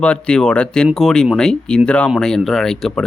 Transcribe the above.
தீவோட தென்கோடி முனை இந்திரா முனை என்று அழைக்கப்படுகிறது.